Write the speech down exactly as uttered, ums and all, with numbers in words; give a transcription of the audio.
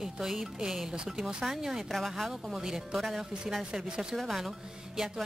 Estoy eh, en los últimos años he trabajado como directora de la Oficina de Servicio al Ciudadano y actualmente.